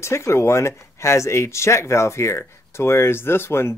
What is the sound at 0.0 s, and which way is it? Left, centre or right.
Speech, left.